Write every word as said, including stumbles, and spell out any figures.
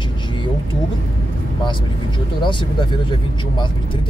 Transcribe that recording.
De outubro, máxima de vinte e oito graus. Segunda-feira, dia vinte e um, máxima de trinta.